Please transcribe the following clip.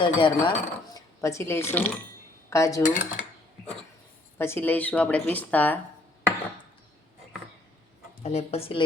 જારમાં. પછી લઈશું કાજુ, પછી લઈશું આપણે પિસ્તા અને પછી.